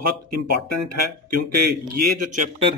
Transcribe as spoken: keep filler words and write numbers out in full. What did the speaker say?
बहुत इंपॉर्टेंट है क्योंकि ये जो चैप्टर।